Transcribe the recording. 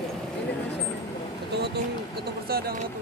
Katong karsada nga.